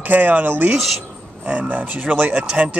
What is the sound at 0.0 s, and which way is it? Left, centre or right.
Speech, right.